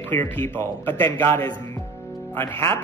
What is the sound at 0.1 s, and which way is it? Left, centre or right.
A man's voice, left.